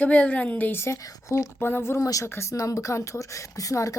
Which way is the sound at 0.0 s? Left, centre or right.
Left.